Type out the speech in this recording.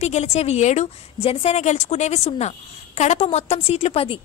గెలిచేవి 7, జనసేన గెలుచుకునేవి 0. కడప మొత్తం సీట్లు 10.